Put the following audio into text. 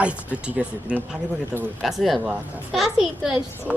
আইছি তো ঠিক আছে, তুমি ফাঁকে ফাঁকে থাকো, কাছে যাবা। কাছেই তো আসছি।